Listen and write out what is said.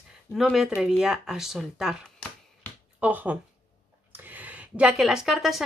no me atrevía a soltar. Ojo, ya que las cartas